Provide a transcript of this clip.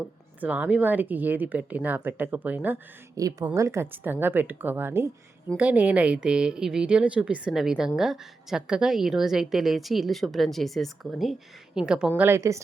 స్వామివారికి ఏది పెట్టినా పెట్టకపోయినా ఈ పొంగల్ ఖచ్చితంగా పెట్టుకోవాలి. ఇంకా నేనైతే ఈ వీడియోలో చూపిస్తున్న విధంగా చక్కగా ఈరోజైతే లేచి ఇల్లు శుభ్రం చేసేసుకొని ఇంకా పొంగలైతే.